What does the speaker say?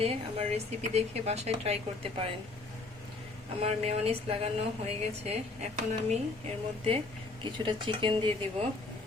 আমার রেসিপি দেখে বাসায় ট্রাই করতে পারেন। আমার মেয়োনিজ লাগানো হয়ে গেছে। এখন আমি এর মধ্যে কিছুটা চিকেন দিয়ে দিব।